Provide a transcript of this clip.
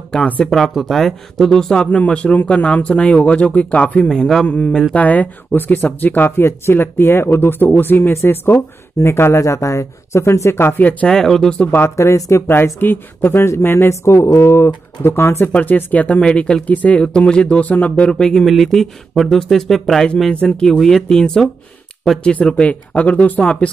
कहाँ से प्राप्त होता है। तो दोस्तों आपने मशरूम का नाम सुना ही होगा, जो कि काफ़ी महंगा मिलता है, उसकी सब्जी काफ़ी अच्छी लगती है और दोस्तों उसी में से इसको निकाला जाता है। सो फ्रेंड्स ये काफ़ी अच्छा है। और दोस्तों बात करें इसके प्राइस की, तो फ्रेंड्स मैंने इसको दुकान से परचेस किया था मेडिकल की से, तो मुझे 290 रुपये की मिली थी। और दोस्तों इस पर प्राइस मेंशन की हुई है 325 रुपये। अगर दोस्तों आप इस